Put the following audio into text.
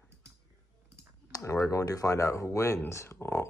And we're going to find out who wins.